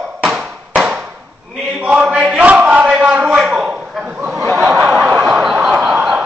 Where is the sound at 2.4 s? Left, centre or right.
Right.